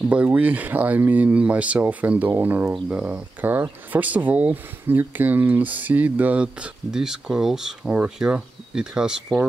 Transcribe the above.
By we, I mean myself and the owner of the car. First of all, you can see that these coils over here, it has four.